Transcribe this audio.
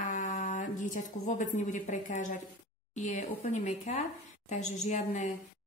A dieťatku vôbec nebude prekážať. Je úplne mäkká, takže žiadne